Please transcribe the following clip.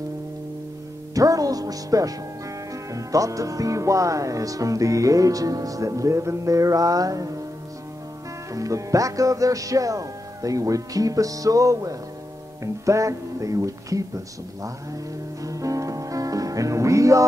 Turtles were special and thought to be wise from the ages that live in their eyes. From the back of their shell, they would keep us so well. In fact, they would keep us alive. And we